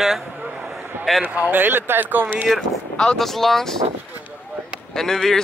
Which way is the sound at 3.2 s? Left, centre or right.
Centre.